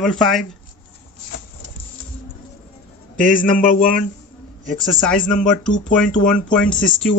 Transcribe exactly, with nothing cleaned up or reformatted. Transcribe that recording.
Level five, page number one, exercise number two point one point sixty.